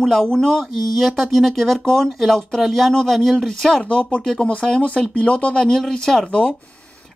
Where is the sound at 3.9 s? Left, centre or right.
Left.